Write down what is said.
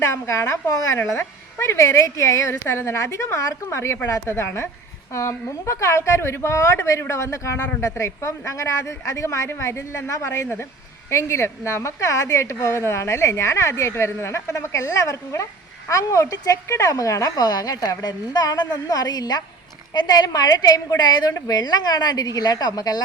Dam കാണാൻ പോകാനുള്ളത്. ഒരു വെറൈറ്റിയായ ഒരു സ്ഥലം തന്നെ, അധികം ആർക്കും അറിയപ്പെടാത്തതാണ്. മുമ്പൊക്കെ ആൾക്കാർ ഒരുപാട് പേര് ഇവിടെ വന്ന് കാണാറുണ്ട് അത്ര. ഇപ്പം അങ്ങനെ അധികം ആരും വരില്ലെന്നാണ് പറയുന്നത്. എങ്കിലും നമുക്ക് ആദ്യമായിട്ട് പോകുന്നതാണ് അല്ലേ? ഞാൻ ആദ്യമായിട്ട് വരുന്നതാണ്. അപ്പം നമുക്ക് എല്ലാവർക്കും കൂടെ അങ്ങോട്ട് ചെക്ക് ഡാം കാണാൻ പോകാം കേട്ടോ. അവിടെ എന്താണെന്നൊന്നും അറിയില്ല. എന്തായാലും മഴ ടൈം കൂടെ ആയതുകൊണ്ട് വെള്ളം കാണാണ്ടിരിക്കില്ല കേട്ടോ. നമുക്ക്.